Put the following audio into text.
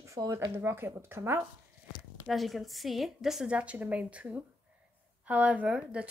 Forward and the rocket would come out. And as you can see, this is actually the main tube. However, the